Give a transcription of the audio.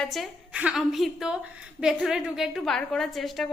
আছে, আমি তো ভেতরে ঢুকে একটু বার করার চেষ্টা।